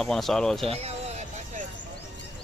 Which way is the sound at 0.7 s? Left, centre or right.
Right.